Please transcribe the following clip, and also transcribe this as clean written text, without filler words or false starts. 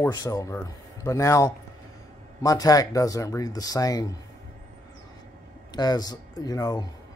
Four-cylinder. But now my tach doesn't read the same as, you know,